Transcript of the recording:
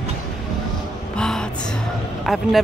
But I've never